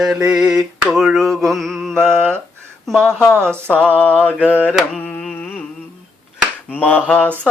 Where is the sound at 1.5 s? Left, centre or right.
Centre.